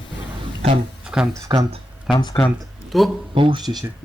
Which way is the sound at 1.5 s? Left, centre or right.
Right.